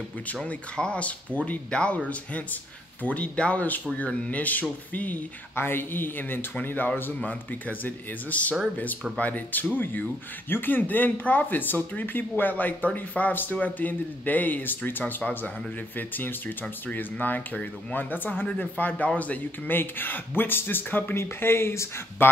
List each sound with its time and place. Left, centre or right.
0.4 s speech: centre; by 22.3 s left